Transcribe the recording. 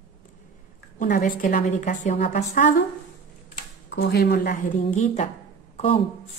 Una vez que la medicación ha pasado, cogemos la jeringuita con